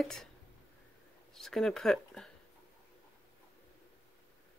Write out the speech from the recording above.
Just going to put